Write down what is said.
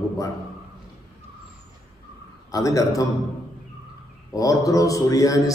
വകുപ്പാണ്. അതിന്റെ അർത്ഥം ഓർത്തഡോക്സ് സുറിയാനി.